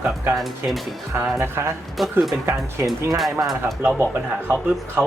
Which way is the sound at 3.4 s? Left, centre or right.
Centre.